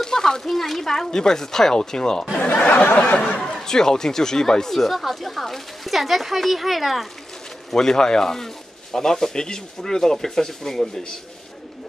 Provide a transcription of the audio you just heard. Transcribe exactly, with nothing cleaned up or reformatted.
不好听啊，一百五。一百四太好听了，最好听就是一百四。你说好就好了，你讲这太厉害了。我厉害呀！ 아, 나 아까 백이십 부르려다가 백사십 부른 건데. 씨.